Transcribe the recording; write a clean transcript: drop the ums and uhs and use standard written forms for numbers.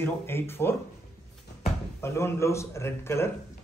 084 Balloon blouse red colour.